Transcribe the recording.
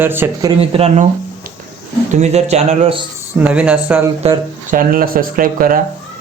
तर शेतकरी मित्रांनो, तुम्ही जर चॅनलवर नवीन असाल तर चॅनलला सबस्क्राईब करा.